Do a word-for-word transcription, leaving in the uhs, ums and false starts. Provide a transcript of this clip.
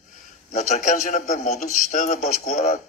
Në trekëndëshin e Bermudës, Shtetet e Bashkuara.